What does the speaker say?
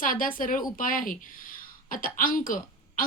साधा सरळ उपाय आहे. आता अंक.